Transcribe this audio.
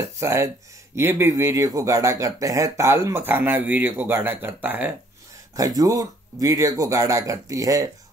शहद, ये भी वीर्य को गाढ़ा करते हैं। ताल मखाना वीर्य को गाढ़ा करता है। खजूर वीर्य को गाढ़ा करती है।